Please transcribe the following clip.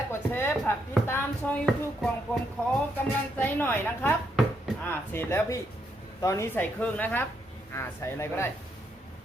กดแชร์ ฝากติดตามช่องยูทูบของผม ขอกำลังใจหน่อยนะครับ เสร็จแล้วพี่ ตอนนี้ใส่เครื่องนะครับ ใส่อะไรก็ได้